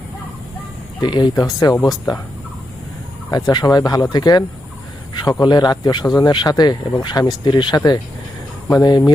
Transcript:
তো এই তো হচ্ছে অবস্থা। আচ্ছা, সবাই ভালো থাকেন, সকলের আত্মীয় স্বজনের সাথে এবং স্বামী স্ত্রীর সাথে মানে।